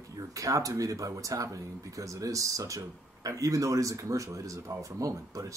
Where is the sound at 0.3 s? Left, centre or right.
Right.